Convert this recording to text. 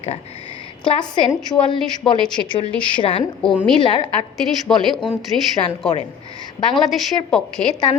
Klaasen 44 বলে 46 run ও Miller 38 বলে 29 run করেন। বাংলাদেশের পক্ষে।